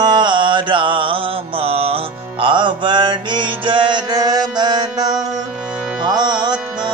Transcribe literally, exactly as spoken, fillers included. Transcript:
Rama Avani Jaramana Atma.